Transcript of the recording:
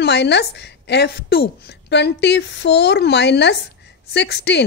Minus F2, 24 minus 16।